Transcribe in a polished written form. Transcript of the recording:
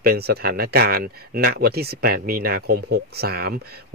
เป็นสถานการณ์ณวันที่ 18 มีนาคม 63